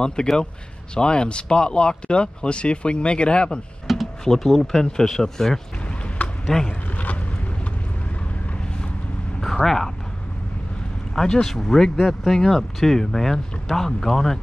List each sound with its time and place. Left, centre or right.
0.0 s speech: left
3.8 s a sound: centre
4.2 s speech: centre
9.4 s vehicle: centre
11.4 s speech: centre